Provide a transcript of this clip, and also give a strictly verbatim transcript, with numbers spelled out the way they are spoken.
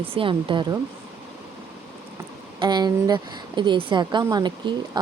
అంటారు. అండ్ ఇది వేసాక మనకి.